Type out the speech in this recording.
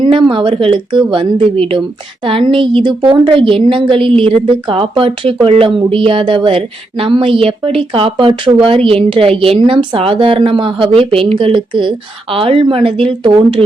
எண்ணம் அவர்களுக்கு வந்துவிடும். தன்னை இது போன்ற எண்ணங்களில் இருந்து காப்பாற்றிக் கொள்ள முடியாதவர் நம்மை எப்படி காப்பாற்றுவார் என்ற எண்ணம் சாதாரணமாகவே பெண்களுக்கு ஆழ்மனதில் தோன்றி.